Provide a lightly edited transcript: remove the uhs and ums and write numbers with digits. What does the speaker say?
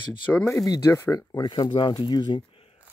So it may be different when it comes down to using.